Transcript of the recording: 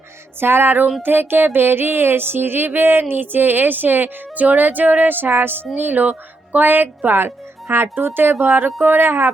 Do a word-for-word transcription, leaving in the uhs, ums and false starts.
সারা room থেকে বেরিয়ে সিঁড়ি বেয়ে নিচে এসে জোরে জোরে শ্বাস নিল কয়েকবার। হাঁটুতে ভর করে।